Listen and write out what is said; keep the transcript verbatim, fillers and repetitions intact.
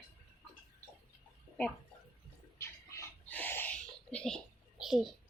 แบบ ดูสิสี่